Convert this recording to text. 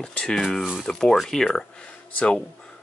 To the board here. So.